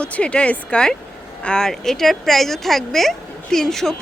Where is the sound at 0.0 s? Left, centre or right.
Centre.